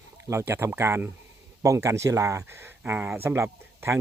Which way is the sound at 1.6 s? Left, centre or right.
Right.